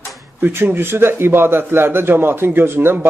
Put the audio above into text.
Üçüncüsü də ibadətlərdə cəmaatın gözündən.